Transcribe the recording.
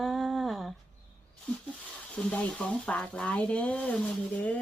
เพิ่นได้ของฝากหลายเด้อมื้อนี้เด้